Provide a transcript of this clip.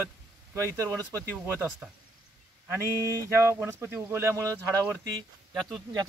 किंवा इतर वनस्पती उगवत असतात आणि ह्या वनस्पती उगवल्यामुळं झाडावरती यातून.